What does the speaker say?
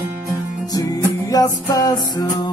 Dias passam.